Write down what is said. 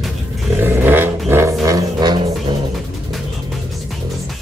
(no speech)